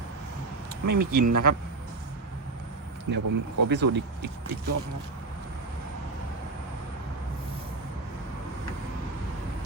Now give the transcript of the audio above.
ไม่มีกลิ่นนะครับ เดี๋ยวผมขอพิสูจน์อีกรอบนะครับ